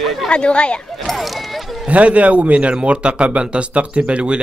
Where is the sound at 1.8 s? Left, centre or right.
Right.